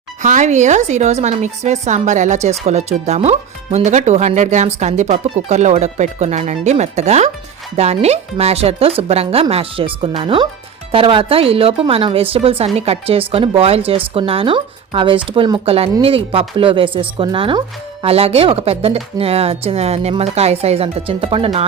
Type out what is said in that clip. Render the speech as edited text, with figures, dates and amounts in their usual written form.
Hi viewers, ఈరోజు మనం mix veg sambar ఎలా చేసుకోవాలో చూద్దాము. ముందుగా 200 గ్రామ్స్ కందిపప్పు కుక్కర్లో ఉడకపెట్టుకున్నానండి మెత్తగా. దాన్ని మ్యాషర్తో శుభ్రంగా మ్యాష్ చేసుకున్నాను. తర్వాత ఈలోపు మనం వెజిటబుల్స్ అన్నీ కట్ చేసుకొని బాయిల్ చేసుకున్నాను. ఆ వెజిటబుల్ ముక్కలన్నీ పప్పులో వేసేసుకున్నాను. అలాగే ఒక పెద్ద చిన్న నిమ్మకాయ సైజ్ అంత చింతపండు.